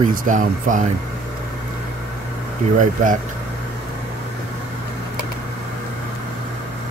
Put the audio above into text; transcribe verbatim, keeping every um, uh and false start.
Freeze down fine. Be right back.